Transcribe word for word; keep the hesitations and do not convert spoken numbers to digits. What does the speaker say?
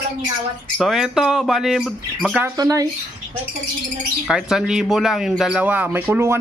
So ito, bali, magkano, Nay? Kahit isang libo lang yung dalawa. May kulungan.